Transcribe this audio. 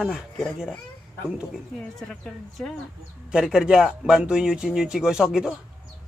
Kira-kira untuk ini? Ya, cari kerja. Cari kerja, bantu nyuci-nyuci gosok gitu?